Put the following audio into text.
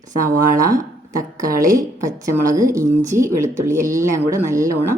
സവാള, തക്കാളി, പച്ചമുളക്, ഇഞ്ചി, വെളുത്തുള്ളി എല്ലാം കൂടെ നല്ലോണം.